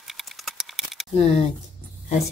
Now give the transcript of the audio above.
Nah, hasil.